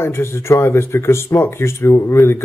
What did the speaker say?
Interested to try this because Smok used to be really